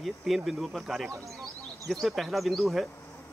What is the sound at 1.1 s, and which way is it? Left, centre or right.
Speech, right.